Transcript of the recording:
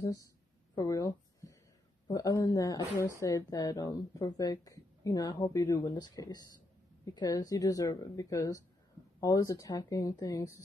This for real. But other than that, I just want to say that for Vic, you know, I hope you do win this case, because you deserve it, because all these attacking things.